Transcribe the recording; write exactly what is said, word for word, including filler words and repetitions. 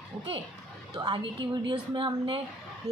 Okay, तो आगे की वीडियोस में हमने।